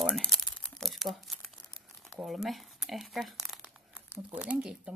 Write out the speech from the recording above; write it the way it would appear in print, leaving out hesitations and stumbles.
On. Olisiko 3 ehkä? Mut kuitenkin.